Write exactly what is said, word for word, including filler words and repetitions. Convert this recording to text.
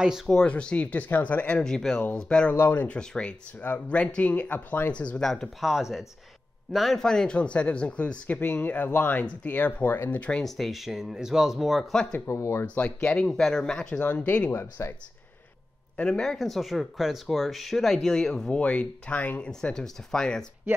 Scores receive discounts on energy bills, better loan interest rates, uh, renting appliances without deposits. Non-financial incentives include skipping uh, lines at the airport and the train station, as well as more eclectic rewards like getting better matches on dating websites. An American social credit score should ideally avoid tying incentives to finance. Yeah,